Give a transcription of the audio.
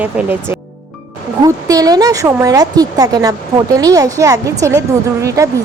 ফেলেছে। ঘুরতে এলে না সময়টা ঠিক থাকে না। হোটেলেই এসে আগে ছেলে দুধ রুটিটা।